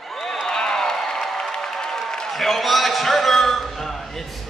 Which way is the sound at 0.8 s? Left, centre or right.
Centre.